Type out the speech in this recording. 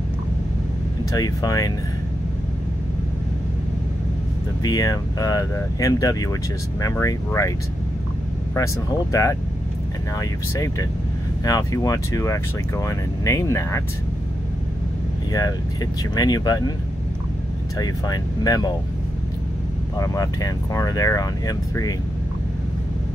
until you find the MW, which is memory write. Press and hold that, and now you've saved it. Now if you want to actually go in and name that, you have to hit your menu button until you find memo, bottom left hand corner there on M3.